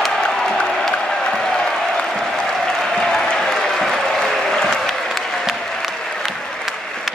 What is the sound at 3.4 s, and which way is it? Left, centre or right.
Applause, centre.